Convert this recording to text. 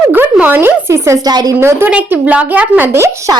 Good morning, sisters ডায়েরির নতুন একটি ব্লগে আপনাদের।